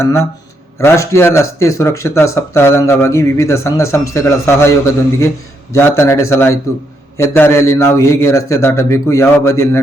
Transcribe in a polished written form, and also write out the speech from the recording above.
ರಾಷ್ಟ್ರೀಯ ರಸ್ತೆ ಸುರಕ್ಷತಾ ಸಪ್ತಾಹದ ಅಂಗವಾಗಿ ವಿವಿಧ ಸಂಘ ಸಂಸ್ಥೆಗಳ ಸಹಯೋಗದೊಂದಿಗೆ ಜಾಥಾ ನಡೆಸಲಾಯಿತು. ಹೆದ್ದಾರಿಯಲ್ಲಿ ನಾವು ಹೇಗೆ ರಸ್ತೆ ದಾಟಬೇಕು, ಯಾವ ಬದಿಯಲ್ಲಿ.